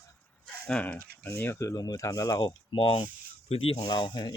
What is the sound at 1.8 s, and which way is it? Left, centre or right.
Speech, left.